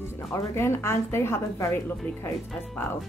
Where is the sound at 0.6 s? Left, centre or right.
Left.